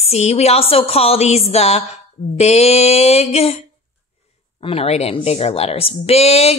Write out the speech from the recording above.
We also call these the big, I'm going to write it in bigger letters, big